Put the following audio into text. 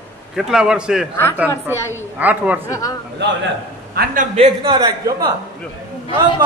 કેટલા વર્ષે સંતાન? 8 વર્ષે. આના મેઘ ના રાખજો માં.